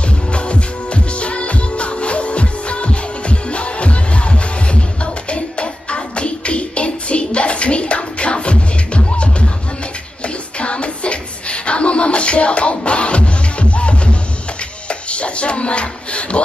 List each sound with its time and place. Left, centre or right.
0.3 s music: left
10.2 s a sound: left
14.9 s music: left